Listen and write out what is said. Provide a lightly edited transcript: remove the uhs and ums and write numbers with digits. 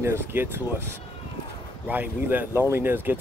Get to us, right? We let loneliness get